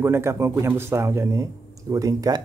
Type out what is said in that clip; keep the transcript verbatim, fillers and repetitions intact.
Gunakan pengukus yang besar macam ni, dua tingkat.